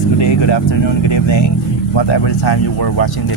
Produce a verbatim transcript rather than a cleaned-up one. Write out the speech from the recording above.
Good day, good afternoon, good evening, whatever time you were watching this.